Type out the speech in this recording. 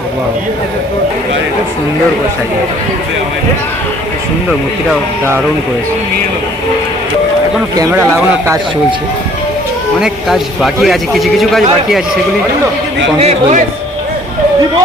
Wow, খুব সুন্দর করে সাজিয়েছে, খুব সুন্দর মূর্তিটা দারুণ করেছে। এখনো ক্যামেরা লাগানোর কাজ চলছে, অনেক কাজ বাকি আছে, কিছু কিছু কাজ বাকি আছে, সেগুলি কমপ্লিট হয়ে যাবে।